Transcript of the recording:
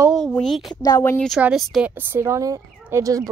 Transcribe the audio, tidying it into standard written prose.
Weak that when you try to sit on it, it just